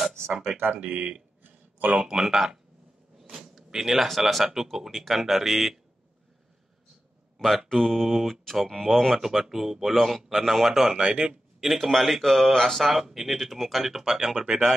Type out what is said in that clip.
Sampaikan di kolom komentar. Inilah salah satu keunikan dari batu combong atau batu bolong Lanang Wadon. Nah, ini kembali ke asal, ini ditemukan di tempat yang berbeda.